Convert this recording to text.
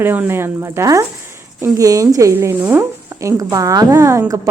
ఉన్నాయన్నమాట. ఇంకేం చేయలేను. ఇంక బాగా ఇంకా.